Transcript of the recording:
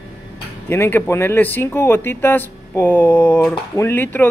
Tienen que ponerle 5 gotitas por un litro.